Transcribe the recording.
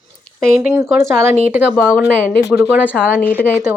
Paintings కూడా చాలా neat గా బాగున్నాయండి. గుడి కూడా చాలా నీట్ గా అయితే.